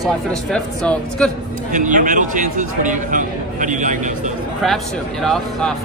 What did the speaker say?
So I finished fifth, so it's good. And your medal chances, how do you diagnose those? Crapshoot, you know.